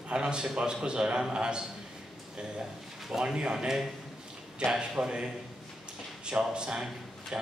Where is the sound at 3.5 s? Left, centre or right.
Centre.